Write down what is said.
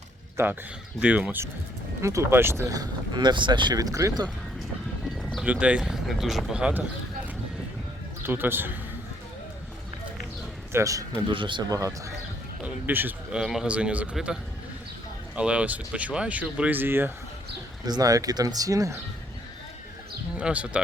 Так, дивимось. Ну, тут, бачите, не все ще відкрито. Людей не дуже багато. Тут ось теж не дуже все багато. Більшість магазинів закрита. Але ось відпочиваючі у Бризі є. Не знаю, які там ціни. Ось отак.